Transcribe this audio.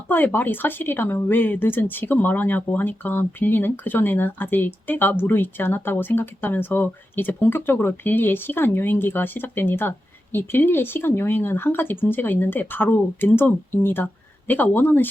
아빠의 말이 사실이라면 왜 늦은 지금 말하냐고 하니까 빌리는 그전에는 아직 때가 무르익지 않았다고 생각했다면서 이제 본격적으로 빌리의 시간 여행기가 시작됩니다. 이 빌리의 시간 여행은 한 가지 문제가 있는데 바로 랜덤입니다. 내가 원하는